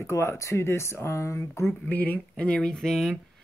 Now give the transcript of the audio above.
Go out to this group meeting and everything.